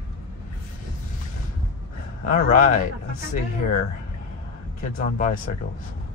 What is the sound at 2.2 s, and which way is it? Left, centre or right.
Speech, left.